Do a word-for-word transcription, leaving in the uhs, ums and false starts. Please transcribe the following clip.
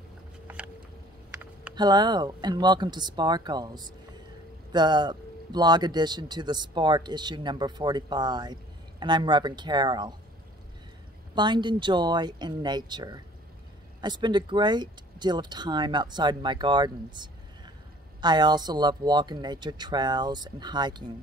Hello, and welcome to Sparkles, the blog edition to the Spark issue number forty-five, and I'm Reverend Carol. Finding joy in nature. I spend a great deal of time outside in my gardens. I also love walking nature trails and hiking.